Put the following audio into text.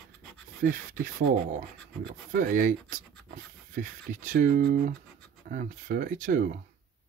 54. We got 38, 52, and 32.